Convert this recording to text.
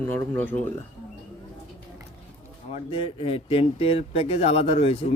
নরম রসগোল্লা। আমাদের টেন্টের প্যাকেজ আলাদা রয়েছে।